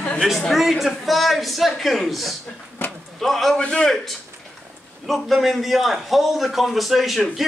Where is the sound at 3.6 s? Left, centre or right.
Centre.